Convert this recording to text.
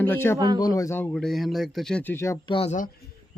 ह्यांना चहा पण बोलवायचं अवघड आहे. ह्यांना एक तर चहाची चहा पाजा.